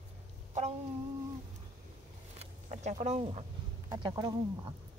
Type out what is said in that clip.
コロン。あっちゃんコロン。あっちゃんコロン。